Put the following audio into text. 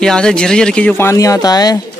यहाँ से झिर झिर के जो पानी आता है।